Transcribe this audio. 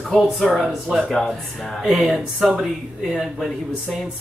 Cold sore on his lip. Godsmacked. And when he was saying